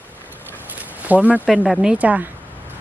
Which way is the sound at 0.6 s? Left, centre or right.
Right.